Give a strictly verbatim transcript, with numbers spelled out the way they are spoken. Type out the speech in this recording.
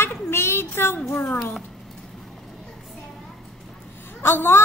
Made the world. A long